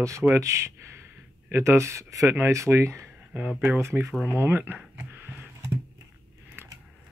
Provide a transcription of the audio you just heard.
Switch. It does fit nicely. Bear with me for a moment.